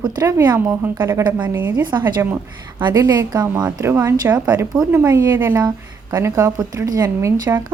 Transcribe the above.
పుత్ర వ్యామోహం కలగడం అనేది సహజము. అది లేక మాతృవాంఛ పరిపూర్ణమయ్యేదెలా? కనుక పుత్రుడు జన్మించాక.